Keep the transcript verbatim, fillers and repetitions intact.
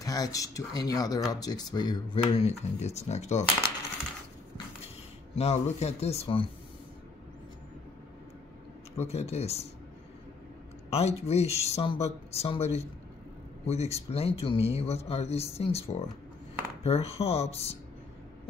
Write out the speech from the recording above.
Attached to any other objects while you're wearing it and gets knocked off. Now look at this one. Look at this. I wish somebody, somebody would explain to me what are these things for. Perhaps.